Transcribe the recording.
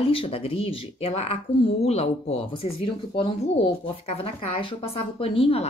A lixa da grid, ela acumula o pó. Vocês viram que o pó não voou, o pó ficava na caixa, eu passava o paninho lá.